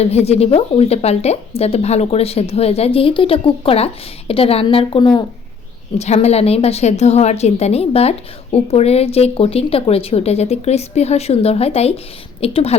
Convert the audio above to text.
ভেজে নিব উল্টে পাল্টে, যাতে ভালো করে সেদ্ধ হয়ে যায়। যেহেতু এটা কুক করা, এটা রান্নার কোনো ঝামেলা নেই বা সেদ্ধ হওয়ার চিন্তা নেই, বাট উপরের যে কোটিংটা করেছি ওটা যাতে ক্রিস্পি হয়, সুন্দর হয়, তাই একটু ভালো।